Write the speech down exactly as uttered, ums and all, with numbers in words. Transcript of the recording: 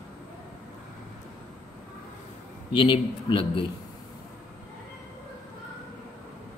ये निब लग गई।